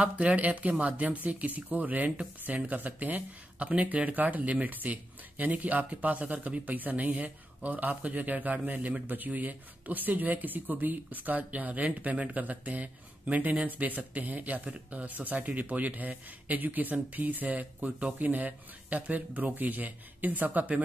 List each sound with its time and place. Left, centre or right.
0.0 s speech: right